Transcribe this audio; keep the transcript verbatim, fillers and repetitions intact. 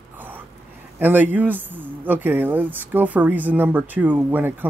And they use, okay, let's go for reason number two when it comes.